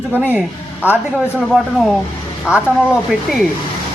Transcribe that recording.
ఆర్థిక వెసులుబాటును ఆచరణలో పెట్టి.